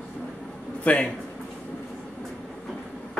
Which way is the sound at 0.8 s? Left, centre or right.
Left.